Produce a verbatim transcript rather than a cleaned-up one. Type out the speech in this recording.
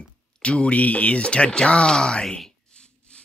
Duty is to die.